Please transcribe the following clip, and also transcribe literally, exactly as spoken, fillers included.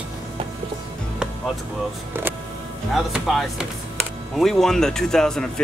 Lots of cloves. Now the spices. When we won the two thousand fifteen